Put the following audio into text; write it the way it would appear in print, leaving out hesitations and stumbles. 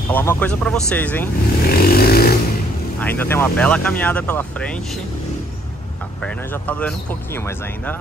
Vou falar uma coisa pra vocês, hein? Ainda tem uma bela caminhada pela frente. A perna já tá doendo um pouquinho, mas ainda